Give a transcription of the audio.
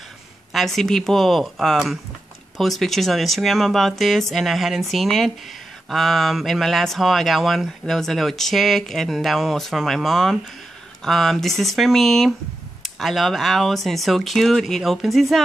I've seen people post pictures on Instagram about this, and I hadn't seen it. In my last haul, I got one that was a little chick, and that one was for my mom. This is for me. I love owls, and it's so cute. It opens his